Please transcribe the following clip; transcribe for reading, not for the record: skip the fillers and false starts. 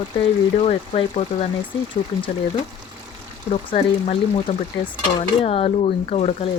Video ఎక్కువ అయిపోతుంది అనేసి చూపించలేదు. ఇప్పుడు ఒకసారి మళ్ళీ మూత పెట్టేసుకోవాలి. ఆలు ఇంకా ఉడకలేదు.